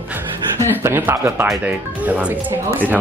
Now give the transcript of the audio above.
突然間踏入大地，睇翻直情好似你睇。